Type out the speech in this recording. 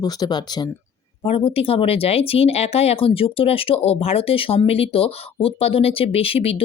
বুঝতে পারছেন। পরবর্তী খবরে যাই, চীন একাই এখন যুক্তরাষ্ট্র ও ভারতের সম্মিলিত উৎপাদনের চেয়ে বেশি বিদ্যুৎ।